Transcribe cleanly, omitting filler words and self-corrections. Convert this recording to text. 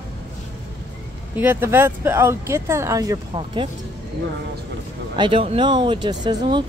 You got the vet's, but oh, get that out of your pocket. Where else would I put it? I don't know. It just doesn't look